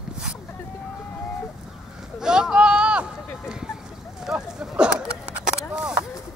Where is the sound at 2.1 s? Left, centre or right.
Centre.